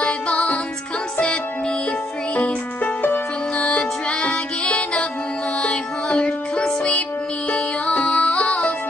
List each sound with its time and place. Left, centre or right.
0.0 s music: left
2.3 s music: left